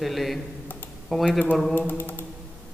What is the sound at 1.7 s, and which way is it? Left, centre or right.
Typing, left.